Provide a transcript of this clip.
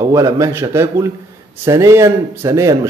اولا ما هيش هتاكل، ثانيا مش.